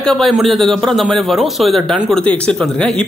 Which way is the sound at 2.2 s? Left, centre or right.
Centre.